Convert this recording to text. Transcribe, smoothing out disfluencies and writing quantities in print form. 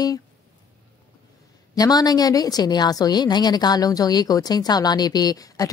မြန်မာနိုင်ငံတွင်းအခြေအနေဟာဆိုရင် နိုင်ငံတကာလုံခြုံရေးကိုခြိမ်းခြောက်လာနေပြီး အထ